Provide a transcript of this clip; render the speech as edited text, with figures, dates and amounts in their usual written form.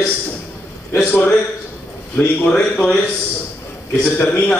Es correcto. Lo incorrecto es que se termina.